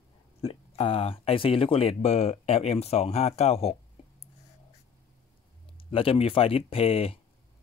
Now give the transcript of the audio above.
IC regulate เบอร์ LM 2596เราจะมีไฟ display.